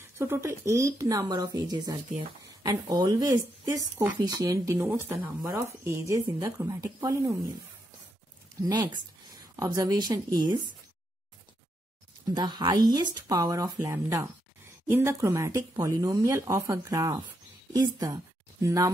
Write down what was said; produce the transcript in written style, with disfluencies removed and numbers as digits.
So total 8 number of edges are there, and always this coefficient denotes the number of edges in the chromatic polynomial. Next observation is the highest power of lambda in the chromatic polynomial of a graph is the number